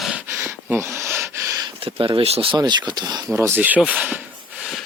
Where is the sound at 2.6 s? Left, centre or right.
Right.